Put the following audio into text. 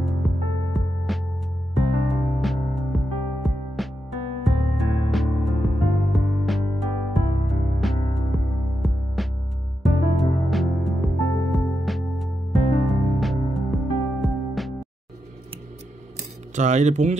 자, 이래 봉제.